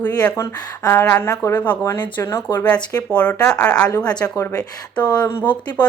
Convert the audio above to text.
এখন রান্না করবে, ভগবানের জন্য করবে আজকে পরোটা আর আলু ভাজা করবে। তো ভক্তি।